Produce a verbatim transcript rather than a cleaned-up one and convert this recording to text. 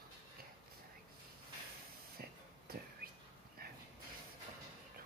quatre, cinq, six, sept, huit, neuf, dix, onze, douze.